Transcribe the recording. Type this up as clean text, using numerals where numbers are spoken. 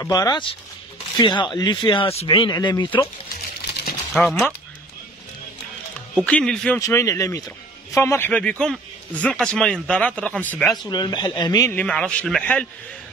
عبارات فيها اللي فيها 70 على مترو ها هما، وكاين اللي فيهم 80 على مترو. فمرحبا بكم، زنقه 80 دارات الرقم 7، سولوا على المحل امين اللي ما عرفش المحل.